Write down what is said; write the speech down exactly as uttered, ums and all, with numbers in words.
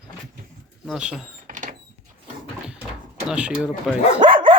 Наша, наші європейці.